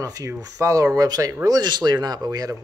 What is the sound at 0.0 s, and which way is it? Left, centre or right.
Speech, right.